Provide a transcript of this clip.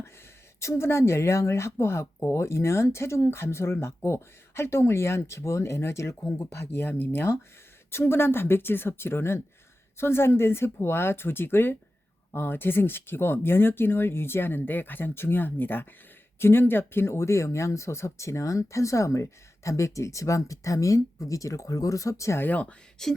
충분한 열량을 확보하고 이는 체중 감소를 막고 활동을 위한 기본 에너지를 공급하기 위함이며, 충분한 단백질 섭취로는 손상된 세포와 조직을 재생시키고 면역 기능을 유지하는 데 가장 중요합니다. 균형 잡힌 5대 영양소 섭취는 탄수화물, 단백질, 지방, 비타민, 무기질을 골고루 섭취하여